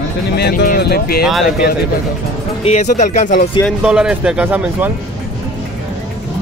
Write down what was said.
Mantenimiento, limpieza. Ah, limpieza, limpieza. ¿Y eso te alcanza? ¿Los $100 te alcanza mensual?